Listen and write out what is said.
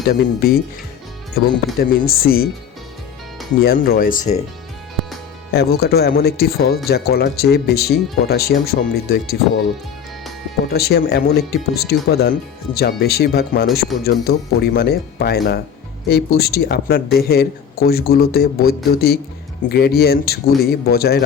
Vitamin B এবং vitamin C নিয়ান রয়েছে। Avocado এমন একটি ফল যা কলার চেয়ে বেশি পটাশিয়াম সমৃদ্ধ একটি ফল। পটাশিয়াম এমন একটি পুষ্টি উপাদান যা বেশিরভাগ মানুষ পর্যন্ত পরিমাণে পায় না। এই পুষ্টি আপনার দেহের কোষগুলোতে বৈদ্যুতিক গ্রেডিয়েন্টগুলি বজায়।